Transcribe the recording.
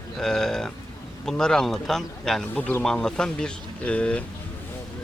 Bunları anlatan, yani bu durumu anlatan bir